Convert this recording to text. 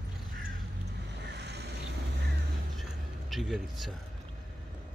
Džigerica.